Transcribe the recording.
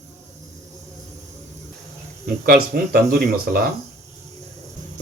3/4 spoon tandoori masala.